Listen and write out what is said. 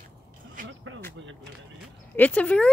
That's probably a good idea. It's a very